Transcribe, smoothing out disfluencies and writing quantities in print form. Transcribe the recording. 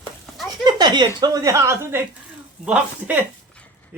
याच्यामध्ये अजून एक बॉक्स आहे.